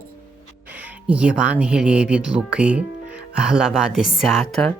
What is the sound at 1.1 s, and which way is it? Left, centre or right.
Speech, centre.